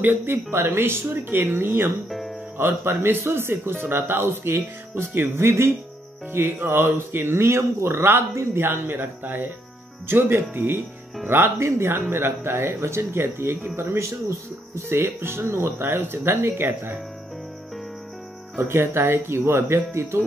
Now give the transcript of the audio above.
व्यक्ति परमेश्वर के नियम और परमेश्वर से खुश रहता, उसके विधि के और उसके नियम को रात दिन ध्यान में रखता है। जो व्यक्ति रात दिन ध्यान में रखता है, वचन कहती है कि परमेश्वर उससे प्रसन्न होता है, उसे धन्य कहता है और कहता है कि वह व्यक्ति तो।